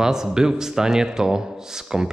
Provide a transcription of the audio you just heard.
Was był w stanie to skompletować.